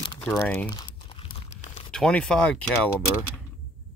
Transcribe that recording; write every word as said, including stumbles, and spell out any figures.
grain, twenty-five caliber.